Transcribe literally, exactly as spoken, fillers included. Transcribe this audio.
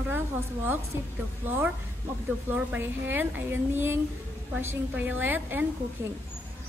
Housework, sweep the floor, mop the floor by hand, ironing, washing toilet, and cooking.